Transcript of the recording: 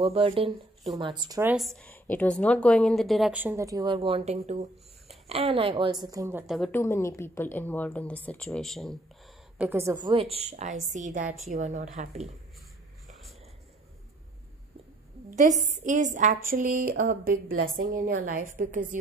Overburdened, too much stress. It was not going in the direction that you were wanting to. And I also think that there were too many people involved in the situation, because of which I see that you are not happy. This is actually a big blessing in your life because you